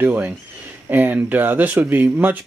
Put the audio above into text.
Doing. And this would be much